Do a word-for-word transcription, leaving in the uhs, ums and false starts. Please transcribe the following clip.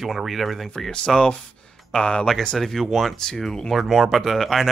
You want to read everything for yourself. Uh, like I said, if you want to learn more about the I N.